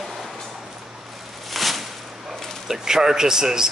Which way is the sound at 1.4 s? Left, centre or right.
Centre.